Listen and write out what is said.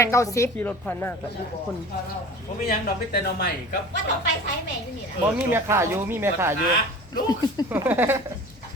90 ขี่รถผ่านมากับคน ผมมีหยังดอกไม่แต่หน่อไม้ครับ ว่าต้องไปใช้แม่อยู่นี่แหละ บ่มีแม่ค้าอยู่มีแม่ค้าอยู่ ลูก